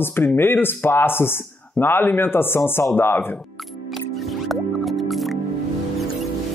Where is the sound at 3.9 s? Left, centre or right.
Centre.